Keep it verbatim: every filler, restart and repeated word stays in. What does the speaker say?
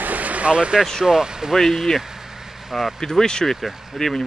Але те, що ви її підвищуєте, рівень.